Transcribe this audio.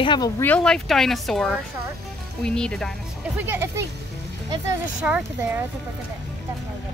They have a real life dinosaur. Or a shark. We need a dinosaur. If there's a shark there, I think we're gonna definitely get.